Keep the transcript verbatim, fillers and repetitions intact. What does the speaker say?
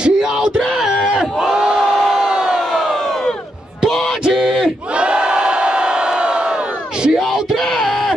Chialdré! Pode! Chialdré!